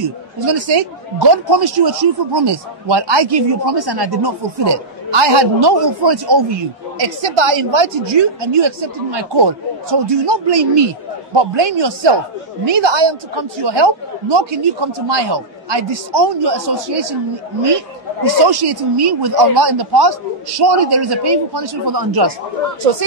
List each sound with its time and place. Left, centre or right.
0.7 s speech: right
7.0 s speech: right